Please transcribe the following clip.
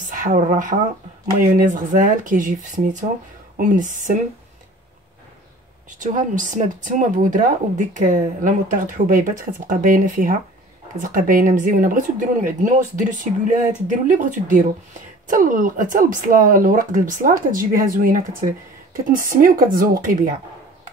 بالصحة والراحة. مايونيز غزال كيجي في سميتو ومنسم، شفتوها منسمه بالثومه بودره وبديك la moutarde حبيبات كتبقى باينة فيها، كتبقى باينة مزيونه. بغيتو ديروا المعدنوس، ديروا ال ciboulette، ديروا اللي بغيتو ديروا، حتى البصله، الوراق ديال البصله كتجي بها زوينة، كتنسمي وكتزوقي بها.